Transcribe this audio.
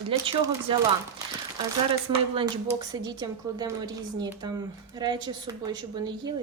Для чого взяла? А зараз ми в ланчбокси дітям кладемо різні там речі з собою, щоб вони їли.